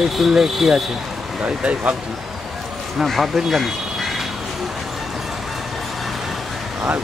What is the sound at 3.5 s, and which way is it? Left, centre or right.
Vehicle, centre.